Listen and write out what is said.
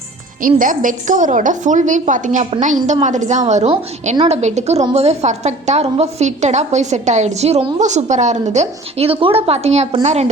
இந்த bed கவரோட full view பார்த்தீங்க அப்படின்னா இந்த மாதிரி தான் வரும். என்னோட பெட்டுக்கு ரொம்பவே பர்ஃபெக்டாக ரொம்ப ஃபிட்டடாக போய் செட் ஆகிடுச்சு. ரொம்ப சூப்பராக இருந்தது. இது கூட பார்த்தீங்க அப்படின்னா ரெண்டு